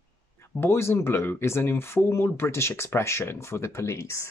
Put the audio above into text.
Boys in blue is an informal British expression for the police.